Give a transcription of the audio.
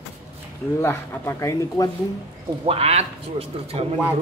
Lah, apakah ini kuat, Bung? Kuat. Terus terjamin, bro.